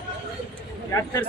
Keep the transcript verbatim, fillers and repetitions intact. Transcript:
तिहत्तर.